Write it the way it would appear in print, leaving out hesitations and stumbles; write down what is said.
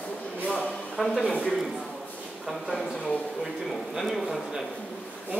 は簡単に置けるんです。簡単にその置いても何も感じない。